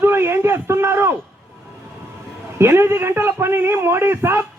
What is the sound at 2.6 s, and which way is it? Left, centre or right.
Speech, right.